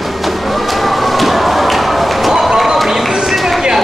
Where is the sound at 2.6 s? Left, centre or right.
Centre.